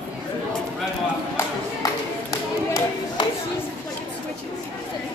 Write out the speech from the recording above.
Red ball. Like it switches.